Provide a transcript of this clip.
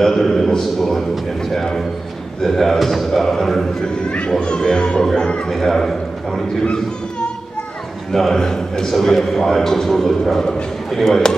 Another middle school in town that has about 150 people in their band program, and they have how many tubas? None. And so we have 5, which we're really proud of. Anyway,